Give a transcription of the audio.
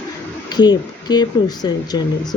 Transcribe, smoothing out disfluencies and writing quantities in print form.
కేప్ను విస్తరించండి. సో.